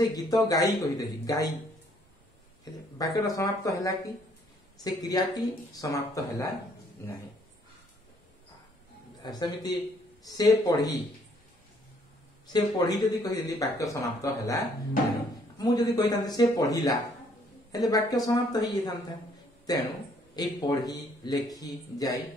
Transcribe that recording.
ଗୀତ ଗାଇ କହିଦେଲି, ଗାଇ, ହେଲେ ବାକ୍ୟଟା ସମାପ୍ତ ହେଲା କି? ସେ କ୍ରିୟାଟି ସମାପ୍ତ ହେଲା ନାହିଁ। ସେମିତି ସେ ପଢି, ସେ ପଢି ଯଦି କହିଦେଲି, ବାକ୍ୟ ସମାପ୍ତ ହେଲା ନାହିଁ। ମୁଁ ଯଦି କହିଥାନ୍ତି ସେ ପଢିଲା, ହେଲେ ବାକ୍ୟ ସମାପ୍ତ ହେଇଯାଇଥାନ୍ତା। ତେଣୁ ଏଇ ପଢି, ଲେଖି, ଯାଇ।